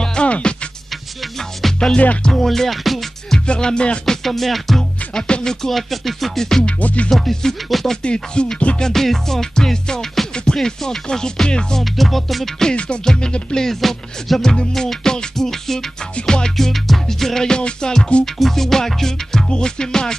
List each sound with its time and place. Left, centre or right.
0.0 s music: centre
1.6 s music: centre
3.3 s music: centre
4.0 s music: centre
6.8 s music: left
7.1 s music: centre
8.0 s music: centre
8.8 s music: centre
11.8 s music: centre
12.6 s music: left
13.7 s music: centre